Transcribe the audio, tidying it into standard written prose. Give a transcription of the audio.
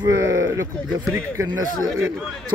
La Coupe d'Afrique كان الناس.